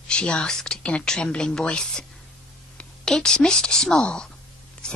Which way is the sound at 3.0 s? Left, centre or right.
Centre.